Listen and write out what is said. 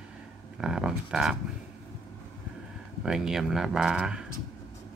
Là bằng 8 và nghiệm là 3.